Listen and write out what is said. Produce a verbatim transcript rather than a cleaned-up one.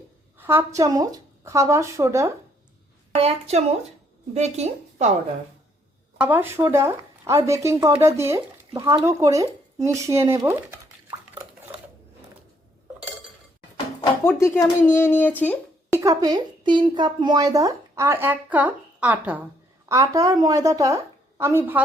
Half চামচ খাবার soda আর এক চামচ বেকিং পাউডার। খাবার সোডা আর বেকিং পাউডার দিয়ে ভালো করে মিশিয়ে নেব। অপরদিকে আমি নিয়ে নিয়েছি এই কাপের তিন কাপ ময়দা আর এক কাপ আটা। আটা আর ময়দাটা আমি ভালো।